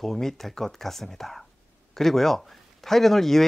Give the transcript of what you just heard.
도움이 될 것 같습니다. 그리고요, 타이레놀 이외에